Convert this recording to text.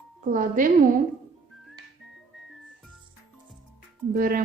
Кладемо. Беремо.